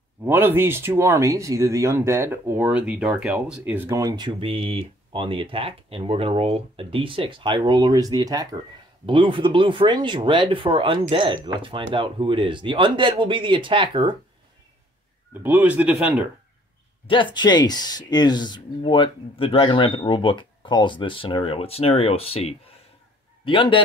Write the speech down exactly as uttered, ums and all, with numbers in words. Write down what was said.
One of these two armies, either the Undead or the Dark Elves, is going to be on the attack, and we're gonna roll a d six. High roller is the attacker. Blue for the Blue Fringe, red for Undead. Let's find out who it is. The Undead will be the attacker. The blue is the defender. Death Chase is what the Dragon Rampant rulebook calls this scenario. It's scenario C. The Undead